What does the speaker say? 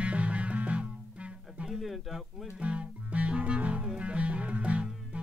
Abilin ta kuma.